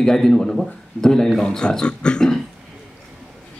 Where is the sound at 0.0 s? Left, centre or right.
Centre.